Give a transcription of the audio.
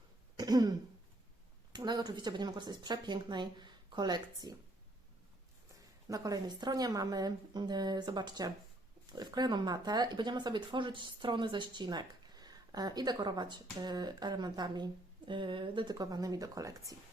No i oczywiście będziemy korzystać z przepięknej kolekcji. Na kolejnej stronie mamy, zobaczcie, wklejoną matę i będziemy sobie tworzyć strony ze ścinek i dekorować elementami dedykowanymi do kolekcji.